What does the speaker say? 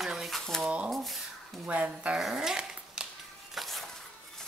Really cool. Weather.